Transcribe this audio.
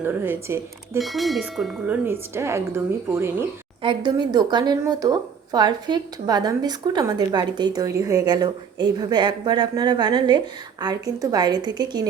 হয়েছে। দেখুন, বিস্কুটগুলোর নিচটা একদমই পড়েনি, একদমই দোকানের মতো পারফেক্ট বাদাম বিস্কুট আমাদের বাড়িতেই তৈরি হয়ে গেল। এইভাবে একবার আপনারা বানালে আর কিন্তু বাইরে থেকে কিনে।